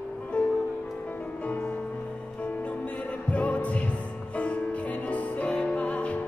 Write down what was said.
No me reproches que no sepa.